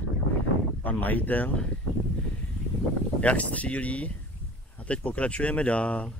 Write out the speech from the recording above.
Pan majitel, jak střílí. A teď pokračujeme dál.